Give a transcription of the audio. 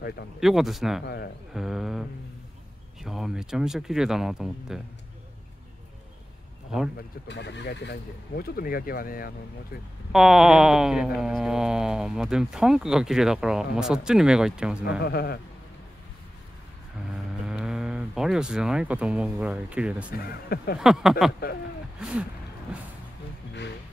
変えたんで。よかったですね。はい。へえ。いやー、めちゃめちゃ綺麗だなと思って。あんまりちょっとまだ磨いてないんで、もうちょっと磨けばね、もうちょい。ああ、まあでもタンクが綺麗だから、まあそっちに目がいっちゃいますね。へえ、バリオスじゃないかと思うぐらい綺麗ですね。